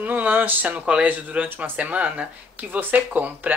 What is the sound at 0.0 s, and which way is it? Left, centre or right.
Speech, right.